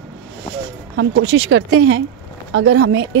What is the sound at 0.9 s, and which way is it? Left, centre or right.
Speech, right.